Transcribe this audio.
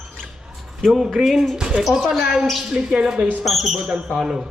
Yung green, opaline split yellow face, possible dun fallow.